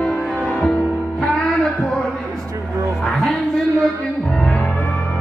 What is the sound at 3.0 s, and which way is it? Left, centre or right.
Music, centre.